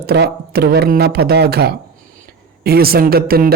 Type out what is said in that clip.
ത്രിവർണ പതാക ഈ സംഘത്തിന്റെ.